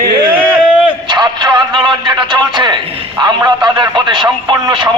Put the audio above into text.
ছাত্র আন্দোলন যেটা চলছে, আমরা তাদের প্রতি সম্পূর্ণ।